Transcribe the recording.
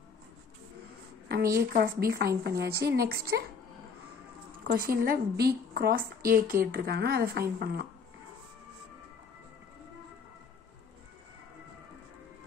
நம்ம A cross B find பண்ணியாச்சு. Next கொஷினில் பி கிராஸ் ஏ கேட்டிருக்காங்க, அதை ஃபைண்ட் பண்ணலாம்.